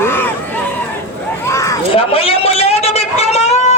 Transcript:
సమయము లేదు మిత్రమా.